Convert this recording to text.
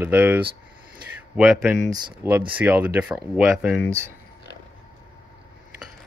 Those weapons, love to see all the different weapons.